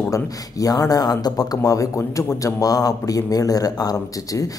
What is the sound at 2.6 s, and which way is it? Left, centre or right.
Speech, left.